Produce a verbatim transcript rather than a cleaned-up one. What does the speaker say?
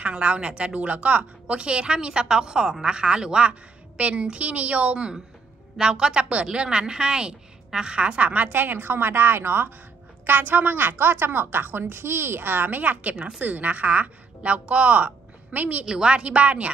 ทางเราเนี่ยจะดูแล้วก็โอเค ถ้ามีสต็อกของนะคะ หรือว่าเป็นที่นิยม เราก็จะเปิดเรื่องนั้นให้นะคะ สามารถแจ้งกันเข้ามาได้เนาะ การเช่ามังงะก็จะเหมาะกับคนที่ไม่อยากเก็บหนังสือนะคะ แล้วก็ไม่มีหรือว่าที่บ้านเนี่ย